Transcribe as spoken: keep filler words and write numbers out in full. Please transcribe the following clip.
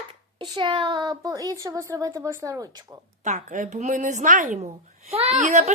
І ще по-іншому зробити можна ручку. Так, е, бо ми не знаємо. І напишіть.